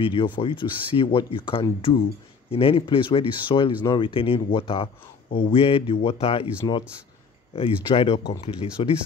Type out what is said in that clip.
Video for you to see what you can do in any place where the soil is not retaining water or where the water is not is dried up completely. So this